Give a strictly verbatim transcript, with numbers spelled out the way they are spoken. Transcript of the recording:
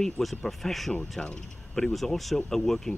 Was a professional town, but it was also a working